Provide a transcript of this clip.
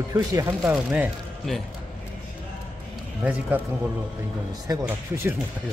표시한 다음에 네. 매직 같은 걸로 이건 새 거라 표시를 못하겠어.